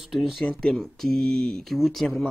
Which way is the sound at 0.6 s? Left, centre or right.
Centre.